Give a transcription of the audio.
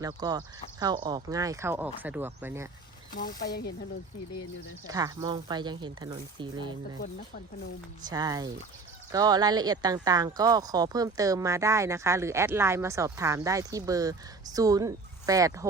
แล้วก็เข้าออกง่ายเข้าออกสะดวกแบบเนี้ย มองไปยังเห็นถนนสี่เลนอยู่เลย ค่ะ มองไปยังเห็นถนนสี่เลนเลย สกลนครพนม ใช่ ก็รายละเอียดต่างๆ ก็ขอเพิ่มเติมมาได้นะคะ หรือ add ไลน์มาสอบถามได้ที่เบอร์ 086